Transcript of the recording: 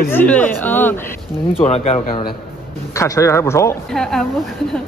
去了啊！那你坐上感受感受来，看车人还不少。还不可能。